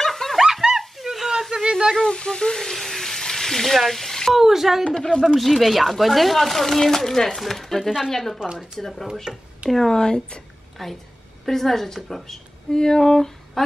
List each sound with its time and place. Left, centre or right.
0.0 s a sound: centre
0.4 s a sound: centre
2.0 s speech: left
2.5 s frying: centre
4.3 s speech: centre
4.9 s a woman's voice: centre
5.2 s speech: centre
8.4 s speech: centre
8.7 s a woman's voice: centre
9.3 s speech: centre
9.7 s speech: centre
9.9 s speech: left
10.8 s a woman's voice: centre
12.7 s speech: centre